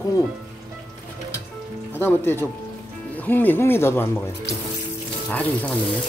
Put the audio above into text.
콩 하다못해 저 흑미 넣어도 안 먹어요. 아주 이상한 놈이에요.